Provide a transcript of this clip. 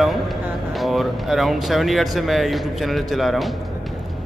हूँ और around 7 year से मैं यूट्यूब चैनल चला रहा हूँ।